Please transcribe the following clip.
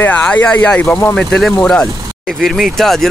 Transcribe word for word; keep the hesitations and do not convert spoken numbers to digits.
Ay, ay, ay, vamos a meterle moral. Firmita, Dios.